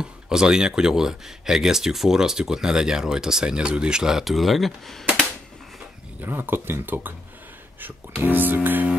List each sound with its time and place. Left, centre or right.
0.0 s speech: centre
4.2 s speech: centre
6.2 s speech: right